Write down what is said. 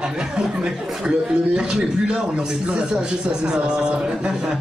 Le meilleur Dès qu'il n'est plus là, on lui en met plein la C'est ça, c'est ça, c'est ça, c'est ça.